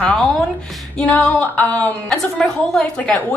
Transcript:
You know? And so for my whole life, like I